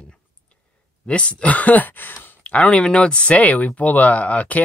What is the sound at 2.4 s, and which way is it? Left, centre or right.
Speech, left.